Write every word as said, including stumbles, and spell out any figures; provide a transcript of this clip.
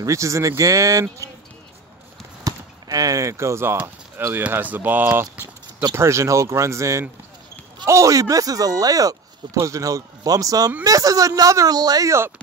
Reaches in again. And it goes off. Elliot has the ball. The Persian Hulk runs in. Oh, he misses a layup. The Persian Hulk bumps him. Misses another layup.